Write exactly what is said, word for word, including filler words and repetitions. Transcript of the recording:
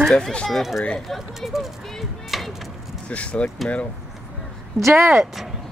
Stuff is slippery. It's just slick metal. Jet!